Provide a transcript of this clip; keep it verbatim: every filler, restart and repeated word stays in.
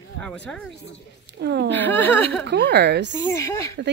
I was hers. Oh, of course. Yeah.